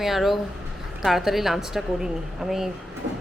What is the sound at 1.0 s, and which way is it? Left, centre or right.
A woman's voice, centre.